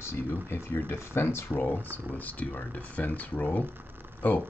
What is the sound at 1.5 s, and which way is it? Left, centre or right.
Speech, left.